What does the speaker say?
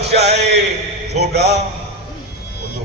है छोटा. ಒಂದು.